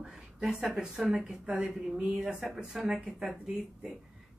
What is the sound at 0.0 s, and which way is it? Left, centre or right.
A woman's voice, centre.